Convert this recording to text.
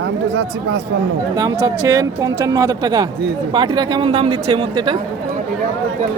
দাম তো চাচ্ছি 55। দাম চাচ্ছেন 55,000 টাকা। জি। পার্টিরা কেমন দাম দিচ্ছে এই মধ্যে এটা?